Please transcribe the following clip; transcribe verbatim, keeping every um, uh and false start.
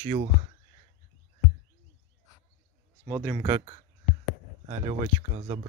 Чил. Смотрим, как Левочка забрал.